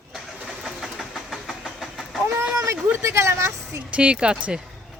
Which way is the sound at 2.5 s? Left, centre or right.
Right.